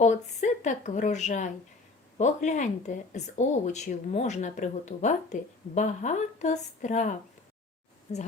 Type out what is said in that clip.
Оце так врожай! Погляньте, з овочів можна приготувати багато страв.